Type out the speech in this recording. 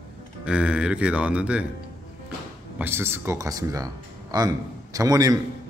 예, 이렇게 나왔는데 맛있을 것 같습니다. 안 장모님.